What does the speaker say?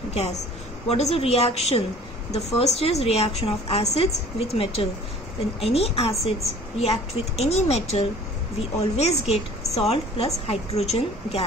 gas. What is a reaction? The first is reaction of acids with metal. When any acids react with any metal, we always get salt plus hydrogen gas.